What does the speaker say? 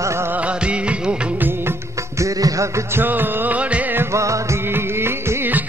واري اهمي برهه وڇوڙي واري. عشق.